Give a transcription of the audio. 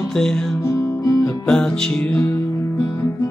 Something about you.